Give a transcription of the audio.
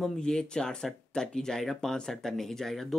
ये 4 सेट तक ही जाएगा, 5 सेट तक नहीं जाएगा।